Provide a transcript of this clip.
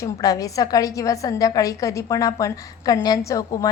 शिंपडावे. सकाळी किंवा संध्याकाळी कधी पण आपण कन्यांचं कुमार.